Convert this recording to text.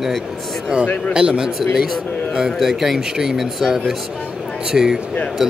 elements at least, of the game streaming service to the